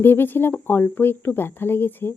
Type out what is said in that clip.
ভেবেছিলাম অল্প একটু ব্যথা লেগেছে।